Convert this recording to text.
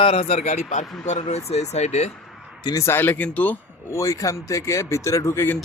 হাজার গাড়ি পার্কিং করা রয়েছে এই সাইডে। তিনি চাইলে কিন্তু ওইখান থেকে ভিতরে ঢুকে কিন্তু।